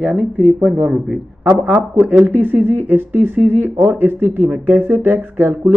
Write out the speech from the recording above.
यानी 3.1 रुपीज। अब आपको LTCG, STCG और STT में कैसे टैक्स कैलकुलेट